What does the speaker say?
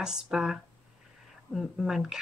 Belastbar. Man